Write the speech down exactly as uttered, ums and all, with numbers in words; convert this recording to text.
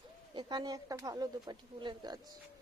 এখানে একটা ভালো দোপাটি ফুলের গাছ।